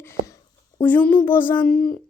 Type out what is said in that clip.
Uyumu bozan.